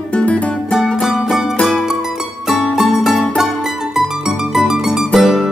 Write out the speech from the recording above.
(no speech)